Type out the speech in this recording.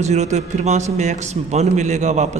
0, तो फिर वहाँ से हमें x1 मिलेगा वापस।